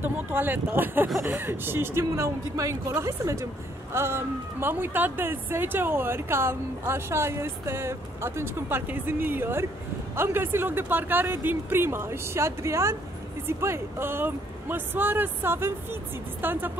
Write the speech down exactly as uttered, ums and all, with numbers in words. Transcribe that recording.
O toaletă și știm una un pic mai încolo. Hai să mergem. Um, m-am uitat de zece ori, cam așa este atunci când parchezi în New York. Am găsit loc de parcare din prima și Adrian îi zic, băi, uh, măsoară să avem fiții, distanța.